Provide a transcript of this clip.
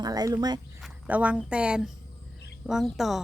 อะไรรู้ไหม ระวังแตน ระวังต่อ